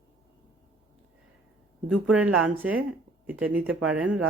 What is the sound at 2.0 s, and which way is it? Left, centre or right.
Speech, centre.